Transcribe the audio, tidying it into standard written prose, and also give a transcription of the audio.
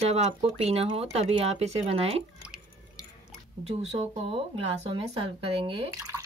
जब आपको पीना हो तभी आप इसे बनाएं। जूसों को ग्लासों में सर्व करेंगे।